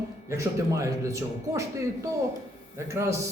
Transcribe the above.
Якщо ти маєш для цього кошти, то якраз.